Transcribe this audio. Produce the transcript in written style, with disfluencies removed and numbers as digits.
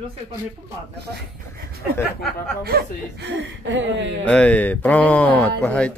Vocês pra não ir pro mato, né? Vou comprar pra vocês. Aí, pronto. Aí.